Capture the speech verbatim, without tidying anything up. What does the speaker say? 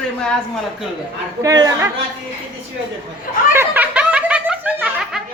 मग आज मला कळलं. कळलं ना? रात्री किती शिवाय देत होता.